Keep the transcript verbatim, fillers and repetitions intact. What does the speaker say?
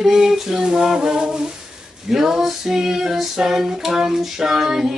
Tomorrow you'll see the sun come shining.